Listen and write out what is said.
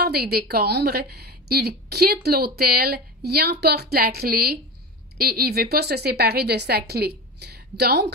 Des décombres, il quitte l'hôtel, il emporte la clé et il veut pas se séparer de sa clé. Donc,